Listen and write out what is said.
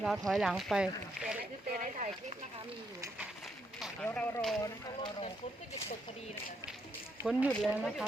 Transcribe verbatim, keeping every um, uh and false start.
เราถอยหลังไป แต่ในแต่ในถ่ายคลิปนะคะมีอยู่นะคะเดี๋ยวเรารอนะคะเรารอฝนก็หยุดตกพอดีนะคะ ฝนหยุดแล้วนะคะ